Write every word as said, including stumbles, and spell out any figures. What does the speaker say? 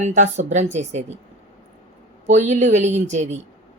అంతా శుభ్రం చేసేది. పొయ్యిలు వెలిగించేది.